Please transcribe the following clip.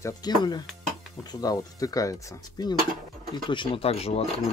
Откинули. Вот сюда вот втыкается спиннинг. И точно так же воткнули.